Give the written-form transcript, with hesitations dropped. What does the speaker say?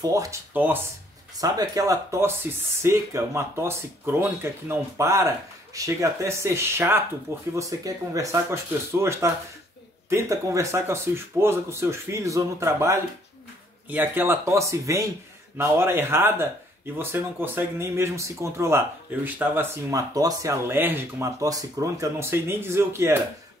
Forte tosse. Sabe aquela tosse seca, uma tosse crônica que não para? Chega até a ser chato porque você quer conversar com as pessoas, tá? Tenta conversar com a sua esposa, com seus filhos ou no trabalho e aquela tosse vem na hora errada e você não consegue nem mesmo se controlar. Eu estava assim, uma tosse alérgica, uma tosse crônica, não sei nem dizer o que era.